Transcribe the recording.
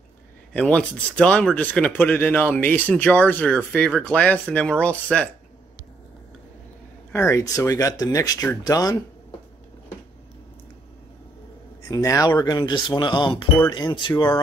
And once it's done, we're just going to put it in mason jars or your favorite glass, and then we're all set. Alright, so we got the mixture done. And now we're going to just want to pour it into our